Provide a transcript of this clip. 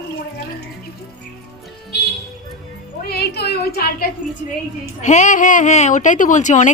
ওই এই তো ওই চালটাই তুলেছিল, এই যে। হ্যাঁ হ্যাঁ হ্যাঁ, ওটাই তো বলছি, অনেক।